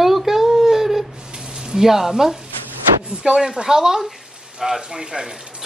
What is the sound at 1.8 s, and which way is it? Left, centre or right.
Speech, centre.